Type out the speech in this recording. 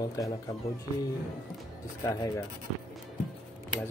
Lanterna acabou de descarregar. Mas